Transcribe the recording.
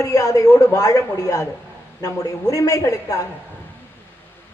மரியாதையோடு வாழ முடியாது. நம்முடைய உரிமைகளுக்காக.